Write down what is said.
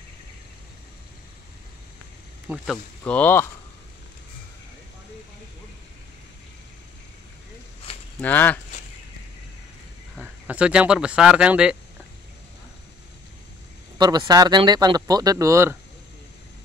Wih, teguh. Nah. Maksud cang perbesar cang, Dek. Perbesar cang, Dek, pang tepuk tuh duur.